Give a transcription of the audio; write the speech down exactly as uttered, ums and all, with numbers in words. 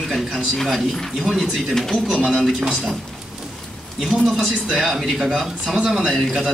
化に関心があり、日本についても多くを学んできました。日本のファシストやアメリカがさまざまなやり方。